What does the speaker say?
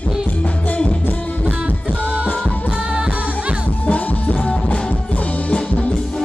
ที่ใจให้เธอมาทุกวัน รักเธอ